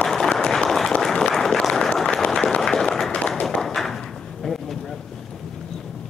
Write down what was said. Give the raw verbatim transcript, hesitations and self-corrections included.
I'm gonna go grab.